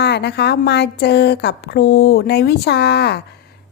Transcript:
นะคะ มาเจอกับครูในวิชา